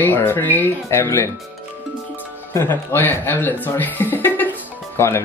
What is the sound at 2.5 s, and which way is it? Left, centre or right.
Speech, left.